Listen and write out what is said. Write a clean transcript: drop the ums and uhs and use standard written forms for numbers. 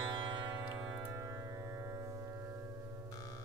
(no speech)